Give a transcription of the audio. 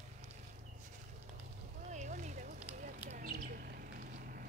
কোনো এও নেই, দেখো, খেয়ে যাচ্ছে আরামসে।